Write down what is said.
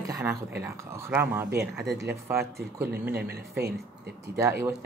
حناخذ علاقة أخرى ما بين عدد لفات كل من الملفين الابتدائي.